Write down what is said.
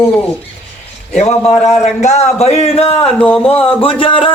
એવા મારા રંગા ભાઈના નોમો ગુજરાત.